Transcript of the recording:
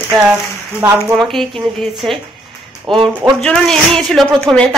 এটা বাবু আমাকেই কিনে দিয়েছে, ওর জন্য নিয়ে নিয়েছিল প্রথমে।